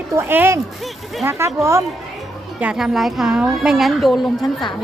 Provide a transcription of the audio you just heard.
ตัวเอง นะครับผม อย่าทำร้ายเขาไม่งั้นโยนลงชั้น3